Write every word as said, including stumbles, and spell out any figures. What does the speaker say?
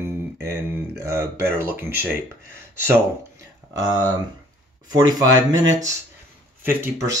In uh, better looking shape. So um, forty-five minutes, fifty percent.